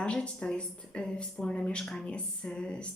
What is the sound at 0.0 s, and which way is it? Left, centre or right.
A woman's voice, left.